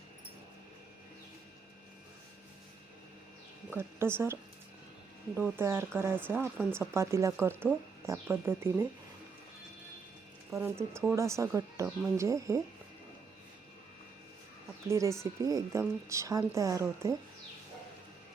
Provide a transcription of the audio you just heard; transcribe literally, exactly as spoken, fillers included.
घट्टसर डो तयार करायचा, आपण चपातीला करतो त्या पद्धतीने, परंतु थोडासा घट्ट म्हणजे हे आपली रेसिपी एकदम छान तयार होते.